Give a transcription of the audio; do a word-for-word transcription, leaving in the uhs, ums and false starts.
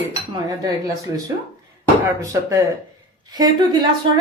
মই ইয়াত ডেৰ গিলাচ লৈছোঁ। তাৰপিছতে সেইটো গিলাচৰে।